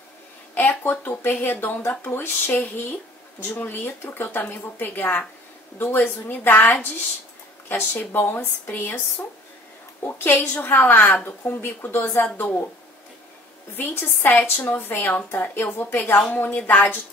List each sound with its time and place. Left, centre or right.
0.6 s a woman's voice: left
13.7 s a woman's voice: left